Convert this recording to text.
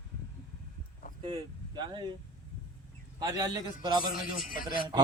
इसके क्या है ये? कार्यालय के बराबर में जो पतरे हैं।